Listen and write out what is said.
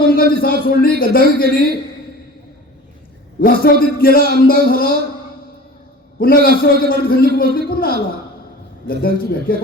प्रमुखांची साथ सोडली, गद्दारी केली, राष्ट्रवादीत गेला, आमदार झाला, पुन्हा राष्ट्रवादीच्या पाठीत खंजीर बसली, पुन्हा आला. गद्दारीची व्याख्या.